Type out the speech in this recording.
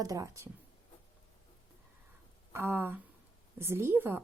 Квадраті. А зліва.